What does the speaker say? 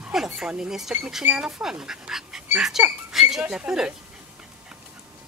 Hol a Fanni? Nézd csak, mit csinál a Fanni. Nézd csak, kicsit lepörög.